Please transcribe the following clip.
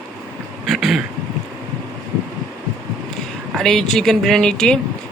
আর এই চিকেন বিরিয়ানিটি।